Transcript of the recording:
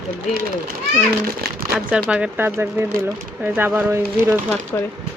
আজ্জার ভাগেরটা আজ্জাক দিয়ে দিল। এই যে আবার ওই জিরোজ ভাগ করে।